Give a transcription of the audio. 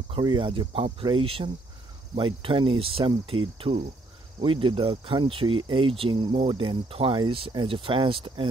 Korea's population by 2072, with the country aging more than twice as fast.